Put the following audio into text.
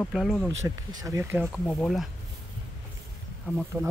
Soplarlo donde se había quedado como bola amontonado.